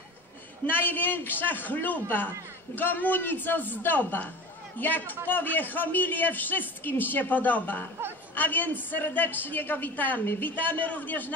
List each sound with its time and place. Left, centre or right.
0.7 s a woman's voice: left